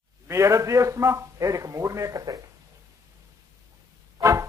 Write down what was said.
Miera dziesma, Ērika Mūrnieka teksts.